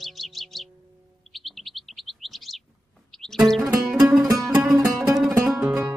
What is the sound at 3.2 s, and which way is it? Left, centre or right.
Music, centre.